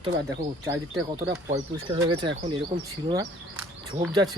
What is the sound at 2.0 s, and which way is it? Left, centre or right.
Speech, centre.